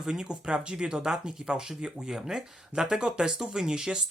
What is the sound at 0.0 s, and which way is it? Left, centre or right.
Speech, centre.